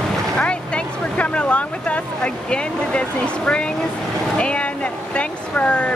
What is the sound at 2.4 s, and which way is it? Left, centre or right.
Speech, centre.